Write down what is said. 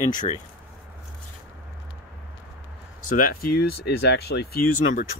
Entry. So that fuse is actually fuse number